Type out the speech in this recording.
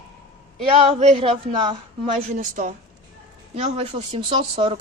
Я виграв на майже не 100. У нього вийшло 740.